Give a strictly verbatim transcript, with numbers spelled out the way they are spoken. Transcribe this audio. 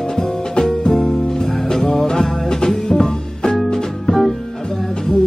That what I do.